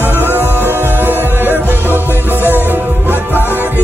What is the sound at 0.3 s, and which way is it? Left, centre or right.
Music, right.